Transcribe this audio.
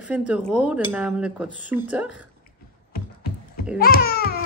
Ik vind de rode namelijk wat zoeter. Even.